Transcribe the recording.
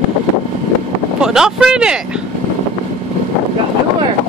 Put an offer in it. Got nowhere.